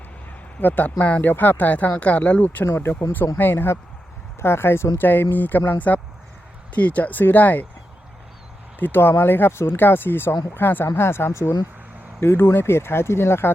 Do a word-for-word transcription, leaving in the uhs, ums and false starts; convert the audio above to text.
ก็ตัดมาเดี๋ยวภาพถ่ายทางอากาศและรูปโฉนดเดี๋ยวผมส่งให้นะครับ ถ้าใครสนใจมีกำลังทรัพย์ที่จะซื้อได้ ติดต่อมาเลยครับ ศูนย์ เก้า สี่ สอง หก ห้า สาม ห้า สาม ศูนย์ หรือดูในเพจขายที่ดินราคา